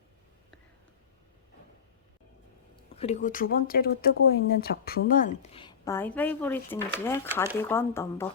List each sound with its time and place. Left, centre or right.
2.9 s speech: centre